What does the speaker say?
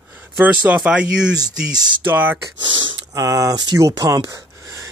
First off, I used the stock fuel pump.